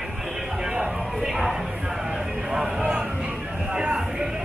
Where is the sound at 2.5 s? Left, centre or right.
Centre.